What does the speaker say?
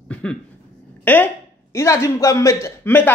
Hein? Li ta di m kwè m met.